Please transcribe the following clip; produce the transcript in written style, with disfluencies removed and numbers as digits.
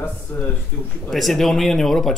Să știu și PSD-ul nu e în Europa.